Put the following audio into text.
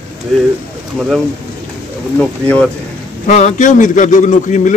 ते मतलब नौकरियें बास्तै। हां, केह् उम्मीद करदे ओ कि नौकरियां मिलन?